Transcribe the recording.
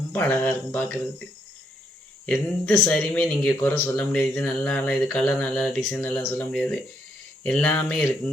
ரொம்ப அழகாக இருக்கும் பார்க்குறதுக்கு. எந்த சாரியுமே நீங்கள் குறை சொல்ல முடியாது. இது நல்லா இல்லை, இது கலர் நல்லா, டிசைன் நல்லா சொல்ல முடியாது. எல்லாமே இருக்குங்க.